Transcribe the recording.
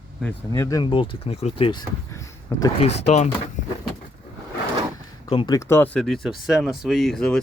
Дивіться, ні один болтик не крутився. Отакий стан. Комплектація, дивіться, все на своїх заводських.